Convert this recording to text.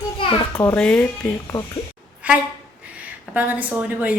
ഇവിടെ കുറേ peacock. Hi. അപ്പം അങ്ങനെ സോനു പോയി.